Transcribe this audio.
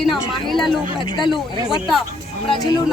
మహిళలు, పెద్దలు, యువత, ప్రజలు.